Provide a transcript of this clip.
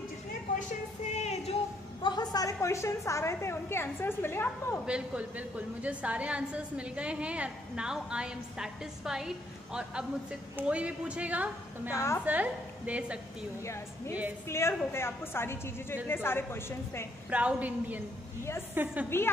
जितने क्वेश्चंस थे, जो बहुत सारे क्वेश्चंस आ रहे थे, उनके आंसर्स मिले आपको? बिल्कुल बिल्कुल, मुझे सारे आंसर्स मिल गए हैं। Now I am satisfied और अब मुझसे कोई भी पूछेगा तो मैं आंसर दे सकती हूँ। यस, क्लियर हो गए आपको सारी चीजें जो इतने सारे क्वेश्चंस थे। Proud Indian. Yes, we.